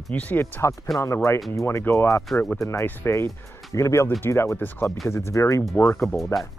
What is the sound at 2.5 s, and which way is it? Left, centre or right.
Speech, left.